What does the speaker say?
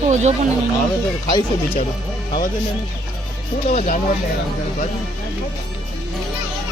જો પણ. આવે તો ખાય છે બિચારું, ખાવા દે ને એને. શું તમે જાનવરને હેરાન કરે ભાઈ?